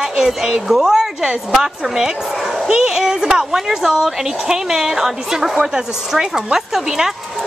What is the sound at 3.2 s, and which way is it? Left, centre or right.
A woman's voice, centre.